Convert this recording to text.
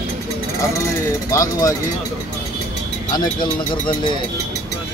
ಅದರಲ್ಲಿ ಭಾಗವಾಗಿ ಆನೇಕಲ್ ನಗರದಲ್ಲಿ.